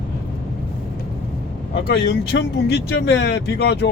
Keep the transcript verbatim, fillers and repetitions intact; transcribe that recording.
아까 영천 분기점에 비가 좀.